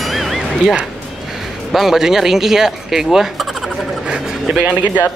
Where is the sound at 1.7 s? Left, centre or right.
Centre.